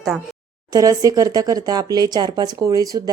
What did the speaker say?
तर असे करता करता आपले 4-5 कोवळेसुद्धा.